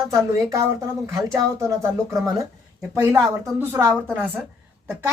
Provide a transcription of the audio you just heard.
चाललो, एका आवर्तनातून खालच्या आवर्तनात चाललो क्रमानं. हे पहिलं आवर्तन, दुसरं आवर्तन असं. तर काय?